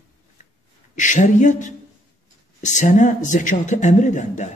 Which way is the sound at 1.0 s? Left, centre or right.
Left.